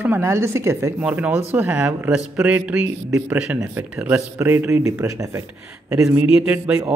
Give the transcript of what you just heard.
From analgesic effect, morphine also have respiratory depression effect. Respiratory depression effect that is mediated by